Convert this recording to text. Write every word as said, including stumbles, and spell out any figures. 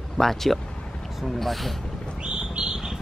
ba triệu. Xuống ba triệu.